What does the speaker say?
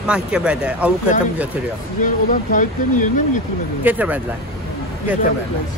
Mahkemede avukatım götürüyor. Size olan taahhütlerini yerine mi getirmediler? Getirmediler. Getirmediler.